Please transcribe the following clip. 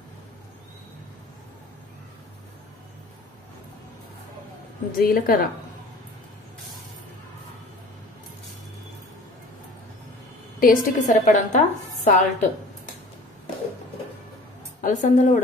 జీలకర్ర, టేస్ట్కి సరిపడంత సాల్ట్. అలసందలు.